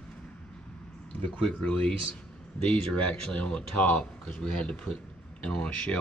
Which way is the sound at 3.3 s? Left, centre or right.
Left.